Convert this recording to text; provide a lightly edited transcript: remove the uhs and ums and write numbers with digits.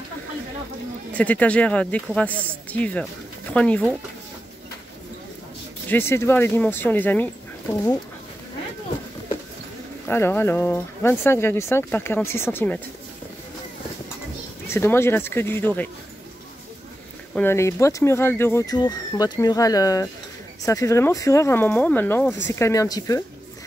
Cette étagère décorative, 3 niveaux. Je vais essayer de voir les dimensions, les amis, pour vous. Alors, 25,5 par 46 cm. C'est dommage, il reste que du doré. On a les boîtes murales de retour. Boîtes murales, ça fait vraiment fureur à un moment. Maintenant, ça s'est calmé un petit peu.